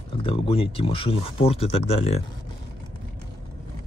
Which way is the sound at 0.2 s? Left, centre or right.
Centre.